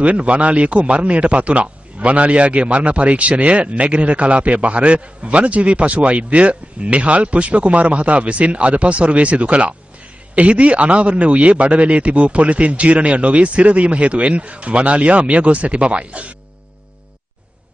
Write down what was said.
වනාලියෙකු මරණයට පත් වුණා. වනාලියාගේ මරණ පරීක්ෂණය නැගෙනහිර කලාපයේ බහර වනජීවී පශු වෛද්‍ය නිහාල් පුෂ්ප කුමාර මහතා විසින් අද පස්වරුවේ සිදු කළා. එහිදී අනාවරණය වූයේ බඩවැලේ තිබූ පොලිතින් ජීර්ණය නොවී සිරවීම හේතුවෙන් වනාලියා මියගොස් ඇති බවයි.